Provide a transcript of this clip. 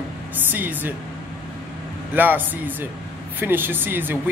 Season, last season, finish the season.